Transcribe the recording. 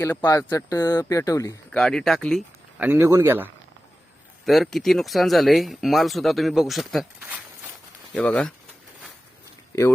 केलं, पाचट पेटवली, काडी टाकली आणि निघून गेला. तर किती नुकसान झालंय, माल सुद्धा तुम्ही बघू शकता. हे बघा.